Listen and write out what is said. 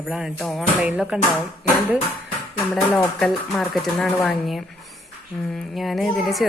ആണ് കേട്ടോ. ഓൺലൈനിലൊക്കെ ഉണ്ടാവും. ഞാനിത് നമ്മുടെ ലോക്കൽ മാർക്കറ്റിൽ നിന്നാണ് വാങ്ങിയത്. ഞാൻ ഇതിന്റെ.